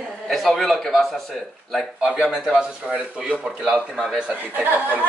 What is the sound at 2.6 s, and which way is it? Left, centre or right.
Speech, right.